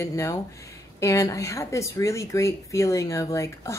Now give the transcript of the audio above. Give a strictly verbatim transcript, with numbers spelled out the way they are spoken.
Know. And I had this really great feeling of like, oh,